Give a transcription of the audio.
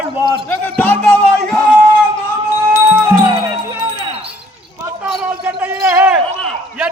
எங்க தாத்தாவா? ஐயோ மாமா, 10ஆம் நாள் சண்டையிலே.